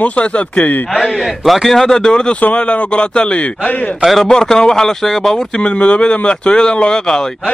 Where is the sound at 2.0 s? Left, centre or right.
Centre; by 3.9 s left.